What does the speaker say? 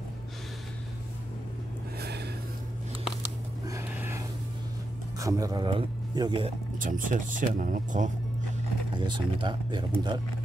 카메라를 여기에 잠시 세워놔 놓고 하겠습니다, 여러분들.